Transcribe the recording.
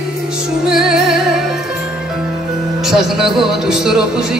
Ψάχνω εγώ τους τρόπους.